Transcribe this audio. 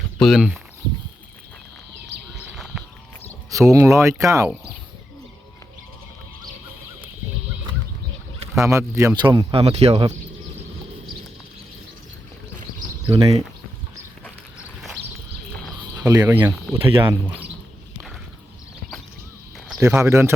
ปืน สูง109พามาเยี่ยมชม พามาเที่ยวครับ อยู่ใน เขาเรียกว่าอย่างอุทยานวะเดี๋ยวพาไปเดินช